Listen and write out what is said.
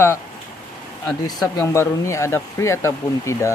Adi sub yang baru ni ada free ataupun tidak.